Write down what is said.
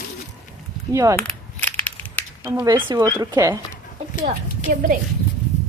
E olha. Vamos ver se o outro quer. Aqui, ó. Quebrei.